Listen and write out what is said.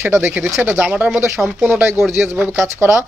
সেটা দেখিয়ে দিচ্ছি। এটা জামাটার মধ্যে সম্পূর্ণটাই গর্জিয়াসভাবে কাজ করা।